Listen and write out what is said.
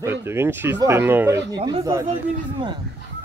Кстати, він чистий, новий. А ми за задні візьмемо.